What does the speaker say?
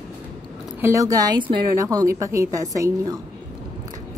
Hello guys, meron akong ipakita sa inyo.